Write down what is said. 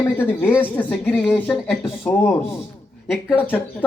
ఏమైతుంది? Waste segregation at source. ఎక్కడ చెత్త